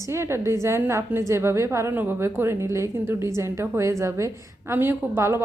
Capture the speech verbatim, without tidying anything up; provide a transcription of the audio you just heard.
এটা ডিজাইন আপনি যেভাবে পারেন ওভাবে করে নিলেই কিন্তু ডিজাইনটা হয়ে যাবে। আমিও খুব ভালো।